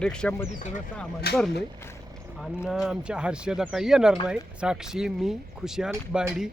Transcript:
रिक्षामध्ये सगळं सामान भरलंय आणि आमच्या हर्षदा काही येणार नाही. साक्षी, मी, खुशाल, बायडी.